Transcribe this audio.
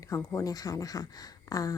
ของครูเนี่ยค่ะนะคะ